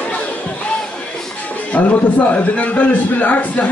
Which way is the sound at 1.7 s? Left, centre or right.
Left.